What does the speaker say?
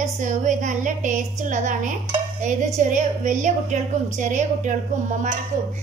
Serve ചെയ്ത് നല്ല taste ഉള്ളതാണ്. ഇത് വലിയ കുട്ടികൾക്കും ചെറിയ കുട്ടികൾക്കും ഉമ്മമാർക്കും.